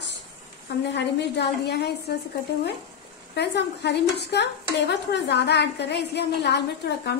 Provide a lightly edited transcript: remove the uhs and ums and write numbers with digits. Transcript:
हमने हरी मिर्च डाल दिया है इस तरह से कटे हुए। फ्रेंड्स, हम हरी मिर्च का फ्लेवर थोड़ा ज्यादा ऐड कर रहे हैं, इसलिए हमने लाल मिर्च थोड़ा कम।